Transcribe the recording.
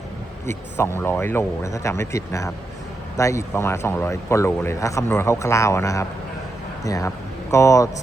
อีก 200 โลนะถ้าจำไม่ผิดนะครับ ได้อีกประมาณ 200 กว่าโลเลย ถ้าคำนวณคร่าวๆนะครับ เนี่ยครับ ก็